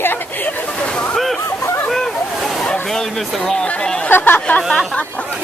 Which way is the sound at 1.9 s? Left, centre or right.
Centre.